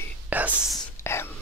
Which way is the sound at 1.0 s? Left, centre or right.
Centre.